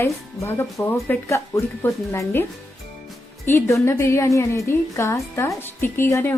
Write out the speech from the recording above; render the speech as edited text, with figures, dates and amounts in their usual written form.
Rice బాగా పర్ఫెక్ట్గా ఉడికిపోతుందండి. ఈ దొన్న బిర్యానీ అనేది కాస్త స్టిక్కీగానే.